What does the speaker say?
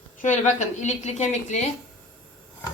Şöyle bakın, ilikli kemikli.